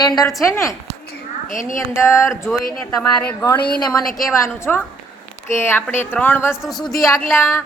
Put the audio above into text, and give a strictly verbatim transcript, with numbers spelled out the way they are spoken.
Calendar છે ને, એની અંદર જોઈને તમારે ગણીને મને કહેવાનું છો કે આપણે ત્રણ વસ્તુ સુધી આગલા.